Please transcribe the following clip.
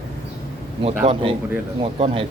งวดก่อนให้ สามตัวพอดีเลย งวดก่อนให้